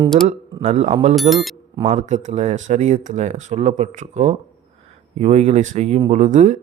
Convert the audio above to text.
நல் அமல்கள் மார்க்கத்தில் ஷரியத்தில் சொல்லப்பட்டிருக்கோ இவைகளை செய்யும் பொழுது.